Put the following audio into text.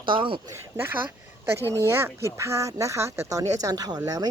ต้องนะคะ แต่ทีเนี้ยผิดพลาดนะคะ แต่ตอนนี้อาจารย์ถอนแล้วไม่